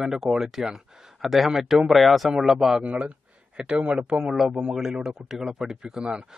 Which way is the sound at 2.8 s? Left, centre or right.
Right.